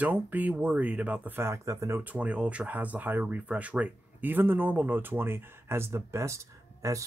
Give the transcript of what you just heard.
Don't be worried about the fact that the Note 20 Ultra has the higher refresh rate. Even the normal Note 20 has the best